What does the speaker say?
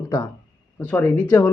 Sorry, নিচে হলুদ।